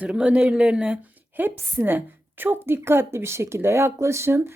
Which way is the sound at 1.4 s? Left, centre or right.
Right.